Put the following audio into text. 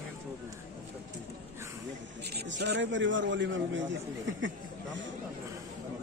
सारे परिवार वॉलीबॉल में।